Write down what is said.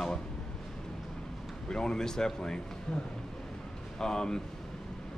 We don't want to miss that plane.